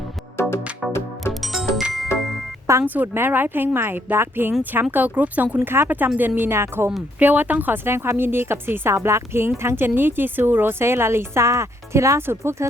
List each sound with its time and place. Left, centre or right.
0.4 s music: left
1.3 s music: centre
2.8 s speech: right
5.5 s a woman's voice: right
7.2 s speech: right
7.9 s a woman's voice: right